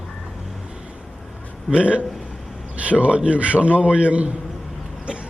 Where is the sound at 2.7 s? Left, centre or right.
Right.